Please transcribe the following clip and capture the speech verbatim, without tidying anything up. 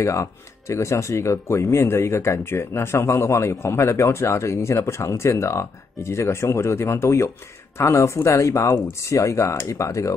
个啊，这个像是一个鬼面的一个感觉。那上方的话呢，有狂派的标志啊，这已经现在不常见的啊，以及这个胸口这个地方都有。它呢附带了一把武器啊，一个一把这个。